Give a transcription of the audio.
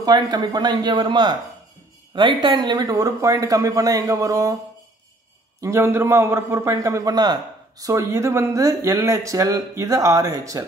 Point கம்மி பண்ணால் இங்கே வருமா? Right hand limit ஒரு பாயிண்ட் கம்மி பண்ணால் எங்கே வரும்? இங்கே வந்துருமா? ஒரு பாயிண்ட் கம்மி பண்ணால். ஸோ இது வந்து LHL, இது RHL.